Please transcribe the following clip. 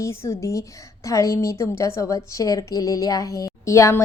सुधी थाळी मी तुमच्यासोबत शेअर केलेली आहे. यामध्ये.